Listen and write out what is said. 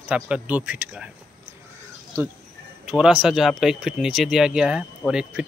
आपका 2 फीट का है। तो थोड़ा सा जो आपका 1 फीट नीचे दिया गया है और 1 फीट।